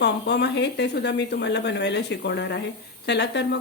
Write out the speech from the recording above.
Pompom आहे ते सुद्धा मी तुम्हाला बनवायला शिकवणार आहे. चला तर मग.